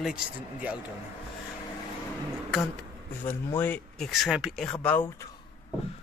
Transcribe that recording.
Zitten in die auto. Aan de kant is wel mooi. Kijk, schermpje ingebouwd.